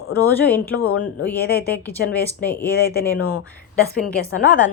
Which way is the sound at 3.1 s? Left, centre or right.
Left.